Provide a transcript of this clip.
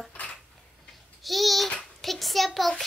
He picks up a